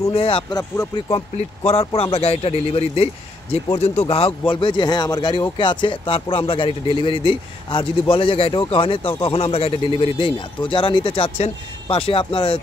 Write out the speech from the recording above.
শুনে আপনারা পুরোপুরি কমপ্লিট করার পর আমরা গাড়িটা ডেলিভারি দিই। যে পর্যন্ত গ্রাহক বলবে যে হ্যাঁ আমার গাড়ি ওকে আছে, তারপর আমরা গাড়িটা ডেলিভারি দিই। আর যদি বলে যে গাড়িটা ওকে হয়নি, তখন আমরা গাড়িটা ডেলিভারি দিই না। তো যারা নিতে চাচ্ছেন, পাশে আপনার